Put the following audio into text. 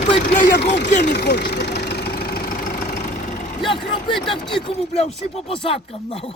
Робить, бля, як вовки не хочете. Як робить, так нікому, бля, всі по посадкам, нахуй.